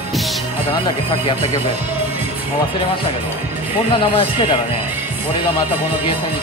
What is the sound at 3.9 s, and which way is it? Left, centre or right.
Speech, centre.